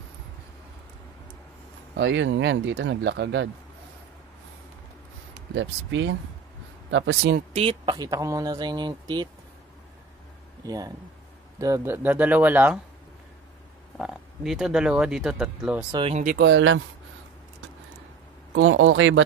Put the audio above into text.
Ayun, yan. Dito naglock agad. Left spin. Tapos yung teeth, pakita ko muna sa inyo yung teeth. Yan. Dadalawa lang. Dito dalawa, dito tatlo. So, hindi ko alam kung okay ba.